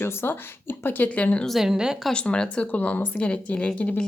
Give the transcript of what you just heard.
İp paketlerinin üzerinde kaç numara tığ kullanılması gerektiği ile ilgili bilgi.